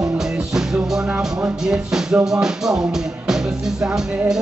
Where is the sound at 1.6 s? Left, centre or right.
Centre.